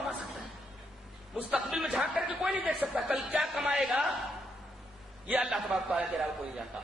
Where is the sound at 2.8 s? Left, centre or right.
Centre.